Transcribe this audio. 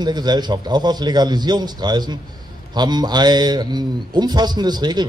Der Gesellschaft, auch aus Legalisierungskreisen, haben ein umfassendes Regelwerk.